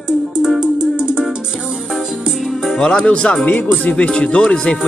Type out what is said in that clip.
Olá, meus amigos investidores em